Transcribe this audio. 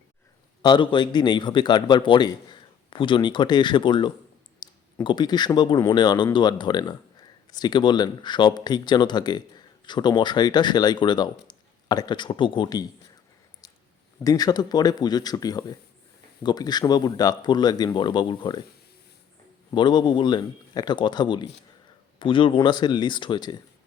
আরও কয়েকদিন এইভাবে কাটবার পরে পুজো নিকটে এসে পড়ল। গোপীকৃষ্ণবাবুর মনে আনন্দ আর ধরে না। স্ত্রীকে বললেন, সব ঠিক যেন থাকে, ছোট মশারিটা সেলাই করে দাও, আর একটা ছোট ঘটি। দিন শতক পরে পুজোর ছুটি হবে। গোপীকৃষ্ণবাবুর ডাক পড়ল একদিন বড়বাবুর ঘরে। বড়বাবু বললেন, একটা কথা বলি, পুজোর বোনাসের লিস্ট হয়েছে।